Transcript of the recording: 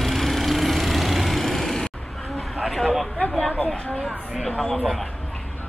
啊，你看我讲啊，你看我讲啊。